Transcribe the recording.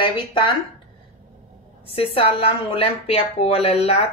Levitän sisällä molempia puolella.